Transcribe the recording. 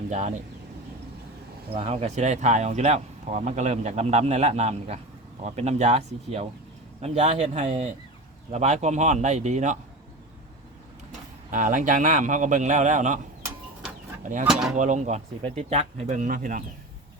ยานี่ แต่ว่าเฮาก็สิได้ถ่ายออกอยู่แล้ว เพราะว่ามันก็เริ่มจากดำๆนี่แหละน้ำนี่ก็เพราะว่าเป็นน้ำยาสีเขียว น้ำยาเฮ็ดให้ระบายความร้อนได้ดีเนาะ หลังจากน้ำเฮาก็เบิ่งแล้วแล้วเนาะ ตอนนี้เฮาสิเอาหัวลงก่อนสิไปติดจักรให้เบิ่งเนาะพี่น้อง